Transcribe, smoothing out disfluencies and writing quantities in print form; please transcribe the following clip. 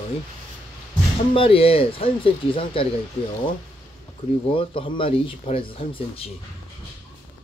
한 마리에 30cm 이상짜리가 있고요. 그리고 또 한 마리 28에서 30cm.